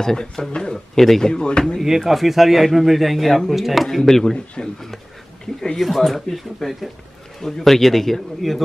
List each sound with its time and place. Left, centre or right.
0.0 s speech: centre
0.9 s a man's voice: centre
1.3 s speech: left
1.8 s a man's voice: centre
5.8 s a man's voice: centre